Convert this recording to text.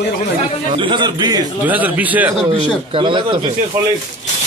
2020। 2020-এর। 2020-এর। 2020-এর।